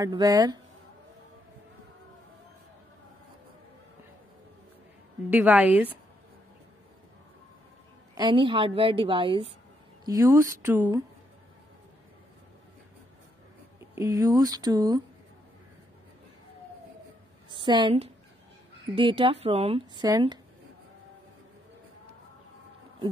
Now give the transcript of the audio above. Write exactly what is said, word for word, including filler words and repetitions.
Hardware device, any hardware device used to used to send data from send.